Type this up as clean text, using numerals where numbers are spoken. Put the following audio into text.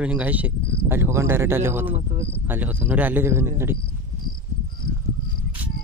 ಹಿಂಗೆ ಹೈಸಿ ಅಲ್ಲಿ ಹೋಗೋಣ ಡೈರೆಕ್ಟ್. ಅಲ್ಲಿ ಹೋತ, ಅಲ್ಲಿ ಹೋತ ನೋಡಿ, ಅಲ್ಲಿ ನಡಿ.